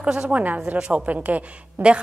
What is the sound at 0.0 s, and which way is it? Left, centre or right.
A woman's voice, centre.